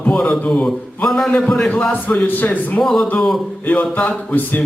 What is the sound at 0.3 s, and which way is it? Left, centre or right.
Speech, left.